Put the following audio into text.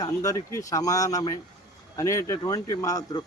అందరికీ సమానమే అనేటటువంటి మా.